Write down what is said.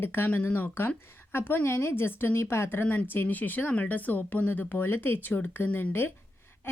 എടുക്കാമെന്ന് നോക്കാം. അപ്പോൾ ഞാൻ ജസ്റ്റ് ഒന്ന് ഈ പാത്രം നനച്ചതിന് ശേഷം നമ്മളുടെ സോപ്പ് ഒന്ന് ഇതുപോലെ തേച്ച് കൊടുക്കുന്നുണ്ട്.